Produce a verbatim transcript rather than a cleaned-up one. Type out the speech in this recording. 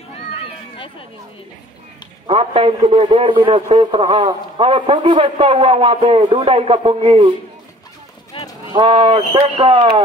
Half time के लिए डेढ़ मिनट शेष रहा और पुंगी बजता हुआ वहां पे डूडाई का पुंगी और टेकर।